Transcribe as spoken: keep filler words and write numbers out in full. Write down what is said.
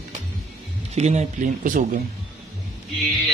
Sige na, plane. Kusugan.